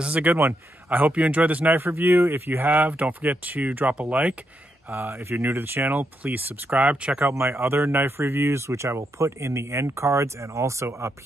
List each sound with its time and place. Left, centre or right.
0.0 s speech: right
4.8 s speech: right
7.2 s speech: right